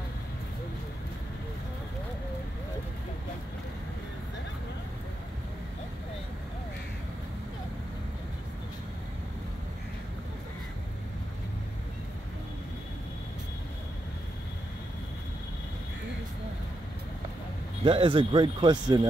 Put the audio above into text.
That is a great question.